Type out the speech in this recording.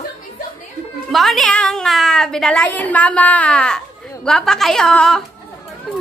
Mao ni ang binalayin mama. Gwapa kayo.